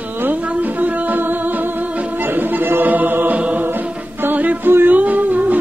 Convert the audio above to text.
الفرات تعرف.